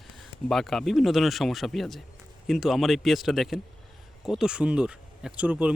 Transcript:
বাঁকা, বিভিন্ন ধরনের সমস্যা পেঁয়াজে। কিন্তু আমার এই পেঁয়াজটা দেখেন কত সুন্দর, একচুর।